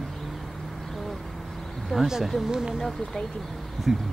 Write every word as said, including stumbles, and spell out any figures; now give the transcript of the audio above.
Oh. So it's Nice, like the moon and Earth is dating.